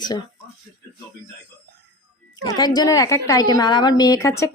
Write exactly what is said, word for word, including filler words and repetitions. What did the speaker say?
এক একজনের এক একটা আইটেম। আর আমার মেয়ে খাচ্ছে।